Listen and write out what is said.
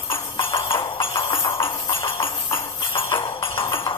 (no speech)